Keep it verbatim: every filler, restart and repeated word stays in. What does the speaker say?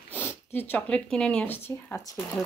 কিছু চকলেট কিনে নিয়ে আসছি আজকে। যেহেতু।